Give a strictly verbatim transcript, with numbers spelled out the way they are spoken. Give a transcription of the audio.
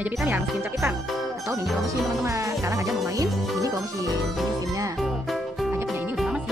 Jepitan ya, mesin capitan atau mini claw machine teman-teman. Sekarang aja mau main mini claw machine. Ini mesinnya. Aja punya ini udah lama sih.